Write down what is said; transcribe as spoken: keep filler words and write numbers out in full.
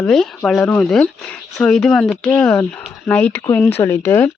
வளரும் இது. ஸோ இது வந்துட்டு நைட் குயின் சொல்லிட்டு.